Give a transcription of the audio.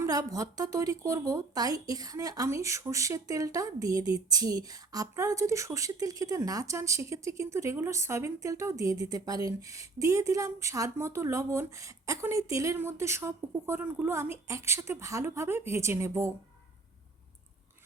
আমরা ভর্তা তৈরি করব, তাই এখানে আমি সর্ষের তেলটা দিয়ে দিচ্ছি। আপনারা যদি সর্ষের তেল খেতে না চান সেক্ষেত্রে কিন্তু রেগুলার সয়াবিন তেলটাও দিয়ে দিতে পারেন। দিয়ে দিলাম স্বাদ মতো লবণ। এখন এই তেলের মধ্যে সব উপকরণগুলো আমি একসাথে ভালোভাবে ভেজে নেব।